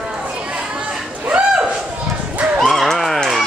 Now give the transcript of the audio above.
All right.